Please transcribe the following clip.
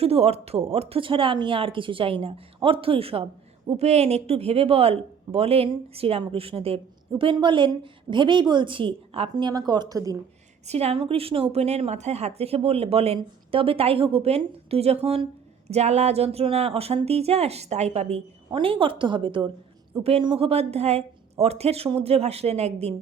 শুধু অর্থ, অর্থ ছাড়া আমি আর কিছু চাই না, অর্থই সব। উপেন, একটু ভেবে বল, বলেন শ্রীরামকৃষ্ণদেব। উপেন বলেন, ভেবেই বলছি, আপনি আমাকে অর্থ দিন। শ্রীরামকৃষ্ণ উপেনের মাথায় হাত রেখে বলেন, তবে তাই হোক উপেন, তুই যখন জ্বালা যন্ত্রণা অশান্তি চাস তাই পাবি, অনেক অর্থ হবে তোর। উপেন মুখোপাধ্যায় অর্থের সমুদ্রে ভাসলেন একদিন।